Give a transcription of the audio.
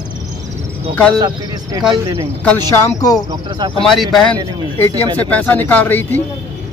कल शाम को हमारी बहन ATM से पैसा निकाल रही थी।